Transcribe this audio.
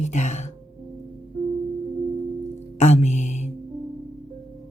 아멘.